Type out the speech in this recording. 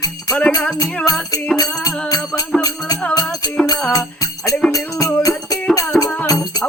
బలగాన్ని వాసినా, బాంధవుల వాసినా, అడవి నిల్లు కట్టినా.